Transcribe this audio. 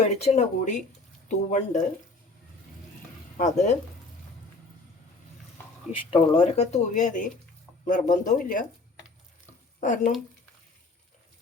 വെളിച്ചെണ്ണ കൂടി തൂവണ്ട്. അത് ഇഷ്ടമുള്ളവരൊക്കെ തൂവിയാൽ മതി, നിർബന്ധവുമില്ല. കാരണം.